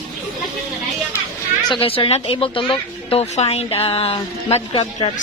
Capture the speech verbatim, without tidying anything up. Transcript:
So guys, we're not able to look to find a mud crab trap.